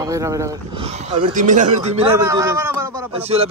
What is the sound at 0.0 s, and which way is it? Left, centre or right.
Speech, centre.